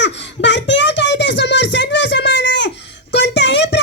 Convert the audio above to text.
भारतीय कायद्यासमोर सर्व समान आहे. कोणत्याही.